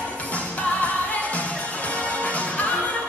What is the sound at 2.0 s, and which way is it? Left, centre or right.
Music, left.